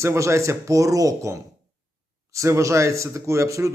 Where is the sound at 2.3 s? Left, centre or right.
Right.